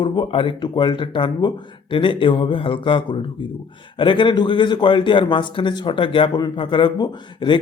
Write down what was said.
করব আর একটু কয়েলটা টানবো, টেনে এভাবে হালকা করে ঢুকিয়ে দেবো। আর এখানে ঢুকে গেছে কয়েলটি, আর মাঝখানে 6টা গ্যাপ আমি ফাঁকা রাখবো।